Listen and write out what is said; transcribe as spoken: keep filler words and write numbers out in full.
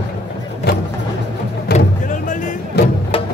Jëlal ma lii.